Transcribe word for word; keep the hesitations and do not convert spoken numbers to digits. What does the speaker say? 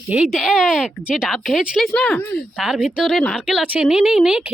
এই দেখ, যে ডাব খেয়েছিলিস না, তার ভিতরে নারকেল আছে, নে নে নে।